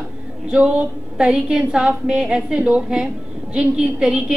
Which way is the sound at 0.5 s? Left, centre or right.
Centre.